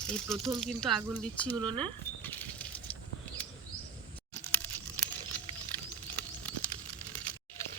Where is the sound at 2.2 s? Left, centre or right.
Centre.